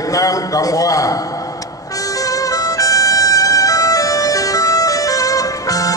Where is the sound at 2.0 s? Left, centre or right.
Left.